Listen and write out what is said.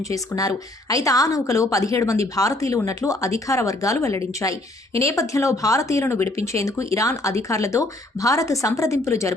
చేసుకున్నారు. అయితే ఆ నౌకలో 17 మంది భారతీయులు ఉన్నట్లు అధికార వర్గాలు వెల్లడించాయి. ఈ నేపథ్యంలో భారతీయులను విడిపించేందుకు ఇరాన్ అధికారులతో భారత్ సంప్రదింపులు.